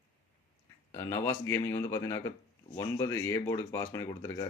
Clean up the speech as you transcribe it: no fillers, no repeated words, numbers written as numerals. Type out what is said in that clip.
Nawaz gaming வந்து பார்த்தீங்கன்னாக்கா 9 ஏ போர்டுக்கு பாஸ் பண்ணி கொடுத்துருக்காரு.